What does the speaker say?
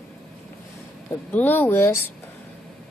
The Blue Wisp.